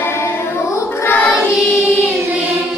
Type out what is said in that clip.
України.